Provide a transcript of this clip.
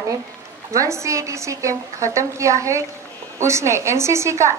ने 1 CATC camp खत्म किया है। उसने NCC का।